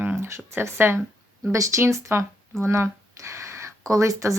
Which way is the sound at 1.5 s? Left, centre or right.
Right.